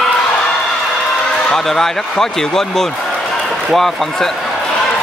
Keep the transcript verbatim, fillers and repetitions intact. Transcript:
Pha drive rất khó chịu của anh Bull qua phần.